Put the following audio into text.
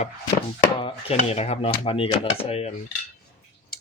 พอแค่นี้นะครับเนาะบัดนี้ก็จะใส่อัน